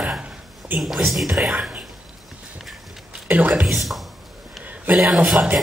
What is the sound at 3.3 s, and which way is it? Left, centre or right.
Speech, right.